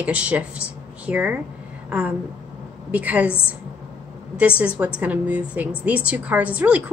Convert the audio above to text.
A shift here, because this is what's going to move things. These two cards, it's really cool.